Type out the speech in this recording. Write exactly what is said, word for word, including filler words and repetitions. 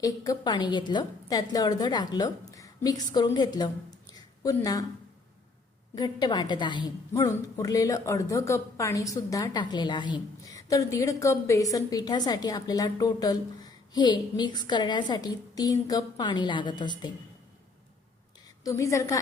एक कप पाणी घेतलं, त्यातलं अर्धं टाकलं, मिक्स करून घेतलं. पुन्हा घट्ट वाटत आहे म्हणून उरलेलं अर्ध कप पाणीसुद्धा टाकलेलं आहे. तर दीड कप बेसन पिठासाठी आपल्याला टोटल हे मिक्स करण्यासाठी तीन कप पाणी लागत असते. तुम्ही जर का